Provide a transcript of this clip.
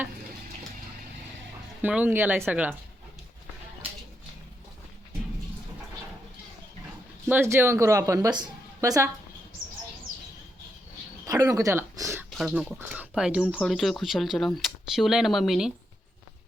मळून गेलाय सगळा. बस, जेवण करू आपण. बस, बसा. फाडू नको त्याला, फाडू नको. पाय देऊन फाडतोय खुशाल. चला, शिवलाय ना मम्मीने.